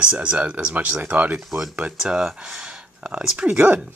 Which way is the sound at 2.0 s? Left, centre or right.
Centre.